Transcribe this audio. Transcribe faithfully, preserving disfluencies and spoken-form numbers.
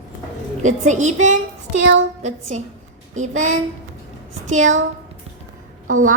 그치, even still, 그치. Even still. A lot.